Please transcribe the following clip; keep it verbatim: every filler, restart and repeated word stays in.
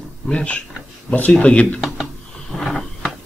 ماشي، بسيطة جدا.